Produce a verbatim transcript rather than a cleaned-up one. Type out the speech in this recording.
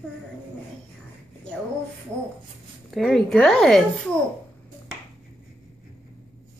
Beautiful. Very good. Beautiful.